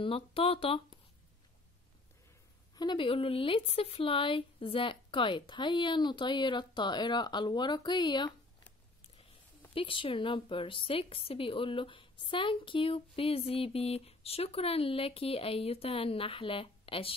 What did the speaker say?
النطاطة. هنا بيقول له let's fly the kite، هيا نطير الطائرة الورقية. Picture number 6 بيقول له thank you busy bee، شكرا لك أيتها النحلة.